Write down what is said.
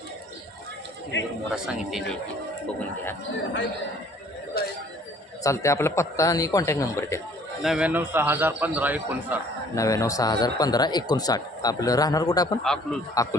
Pure मोरा सांगितलेली आहे, बघून घ्या. चालते, आपला पत्ता आणि कॉन्टॅक्ट नंबर द्या. 996015 59. 996015 59. आपलं राहणार कुठं आपण? अकलूज. अकोला.